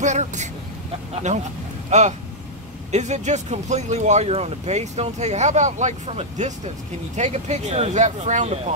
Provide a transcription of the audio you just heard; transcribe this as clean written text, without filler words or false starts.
Better. No. Is it just completely while you're on the base? Don't take it. How about like from a distance? Can you take a picture? Or is that frowned upon?